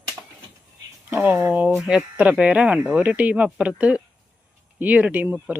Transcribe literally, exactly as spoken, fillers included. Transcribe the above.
ഓ, എത്ര പേരാ കണ്ടോ. ഒരു ടീം അപ്പുറത്ത്, ഈ ഒരു ടീം ഇപ്പുറത്ത്.